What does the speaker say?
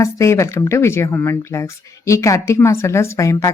నమస్తే, welcome to Vijaya home and blogs. ఈ కార్తీక మాసంలో స్వయం.